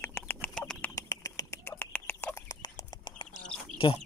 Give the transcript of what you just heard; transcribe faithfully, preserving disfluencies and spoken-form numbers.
Gel.